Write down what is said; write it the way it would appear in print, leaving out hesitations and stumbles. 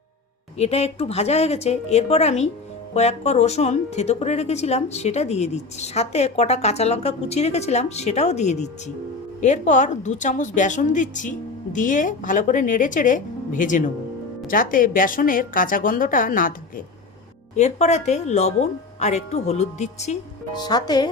এটা একটু ভাজা হয়ে গেছে। এরপর আমি কয়েক ক রসুন থেতো করে রেখেছিলাম সেটা দিয়ে দিচ্ছি, সাথে কটা কাঁচা লঙ্কা কুচিয়ে রেখেছিলাম সেটাও দিয়ে দিচ্ছি। এরপর 2 চামচ বেসন দিচ্ছি, দিয়ে ভালো করে নেড়ে চেড়ে ভেজে নেব যাতে বেসনের কাঁচা গন্ধটা না থাকে। এরপর এতে লবণ আর একটু হলুদ দিচ্ছি, সাথে।